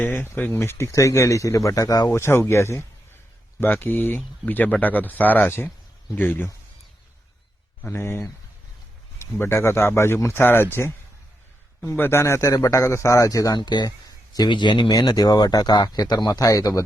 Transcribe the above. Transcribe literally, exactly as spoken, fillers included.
કંઈક મિસ્ટેક થઈ ગયેલી છે એટલે બટાકા ઓછા ઉગ્યા છે. બાકી બીજા બટાકા તો સારા છે, જોઈ લો. અને બટાકા તો આ બાજુ પણ સારા જ છે. બધાને અત્યારે બટાકા તો સારા છે, કારણ કે જેવી જેની મહેનત એવા બટાકા ખેતરમાં થાય તો.